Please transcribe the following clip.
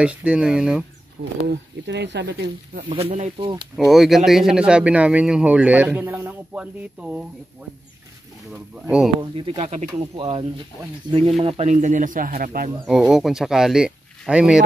Ayos din, oh, yun, oh. Oo. Ito na yung sabi natin, maganda na ito. Oo, ganito yung sinasabi namin, yung hauler. Palagyan na lang ng upuan dito. Oo. Oo, dito ikakabit yung upuan. Doon yung mga paninda nila sa harapan. Oo, kung sakali. Ay, meron.